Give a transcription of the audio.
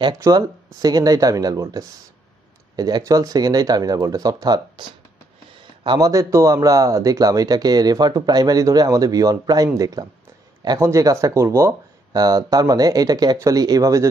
Actual secondary terminal voltage, এই যে actual secondary terminal voltage, অর্থাৎ আমাদের তো আমরা দেখলাম এটাকে refer to primary ধরে আমাদের V1 prime দেখলাম। এখন যে কাজটা করব, তার মানে এটাকে অ্যাকচুয়ালি এইভাবে যদি